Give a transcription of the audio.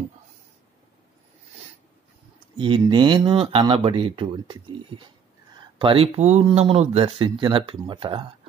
ఈ నేను అనబడేటువంటిది పరిపూర్ణమును దర్శించిన పిమ్మట.